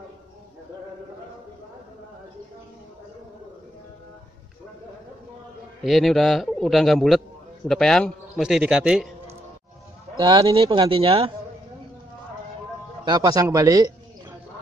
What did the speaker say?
Ini udah nggak bulat, udah peyang, mesti diganti. Dan ini penggantinya. Kita pasang kembali.